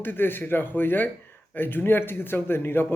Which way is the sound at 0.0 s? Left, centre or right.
Left.